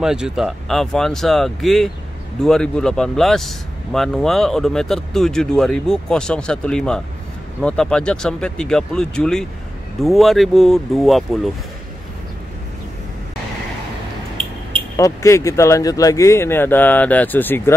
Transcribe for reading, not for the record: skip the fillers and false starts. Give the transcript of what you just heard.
Juta. Avanza G 2018 manual, odometer 72015. Nota pajak sampai 30 Juli 2020. Oke, kita lanjut lagi. Ini ada Daihatsu Sigra